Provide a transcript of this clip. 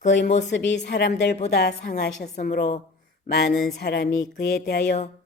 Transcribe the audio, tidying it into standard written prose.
그의 모습이 사람들보다 상하셨으므로 많은 사람이 그에 대하여